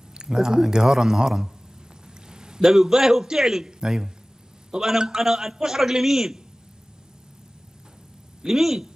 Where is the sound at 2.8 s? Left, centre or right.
Centre.